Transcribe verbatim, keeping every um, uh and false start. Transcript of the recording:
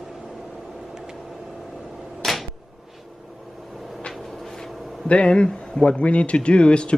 Then what we need to do is to